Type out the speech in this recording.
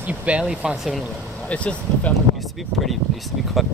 You barely find 7-Eleven. It's just a family. It used to be pretty. It used to be quite.